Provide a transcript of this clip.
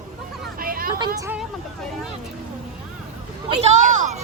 มันเป็นเชฟ มันเป็นเชฟไอ้โจ้